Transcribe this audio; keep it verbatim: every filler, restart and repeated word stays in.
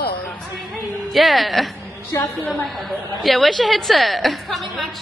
Yeah. She asked me where my headset. Yeah, where's your headset? It's coming.